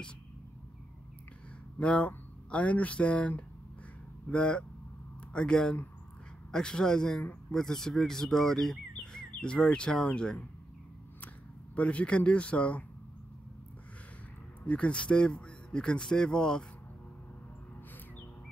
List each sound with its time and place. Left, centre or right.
1.8 s speech: centre
11.7 s speech: centre
14.7 s speech: centre